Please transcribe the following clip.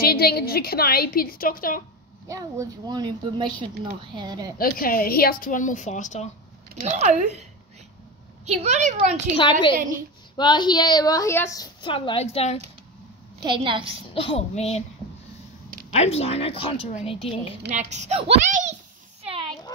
Do you think, can I be the doctor? Yeah, if you want to, but make sure not hit it. Okay, he has to run more faster. No! He really run too fast, and he... Well, he has fat legs then. Okay, next. Oh, man. I'm blind, I can't do anything. Okay, next. Wait a sec!